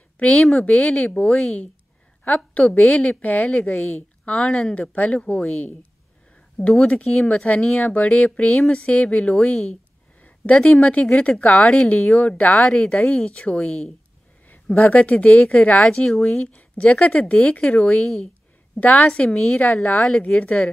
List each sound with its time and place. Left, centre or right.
0.3 s a woman's voice: centre
4.3 s speech: centre
4.9 s a woman's voice: left
6.8 s a woman's voice: left
12.5 s speech: centre
16.5 s a woman's voice: left